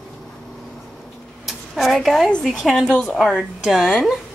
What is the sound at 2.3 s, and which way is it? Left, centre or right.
Speech, centre.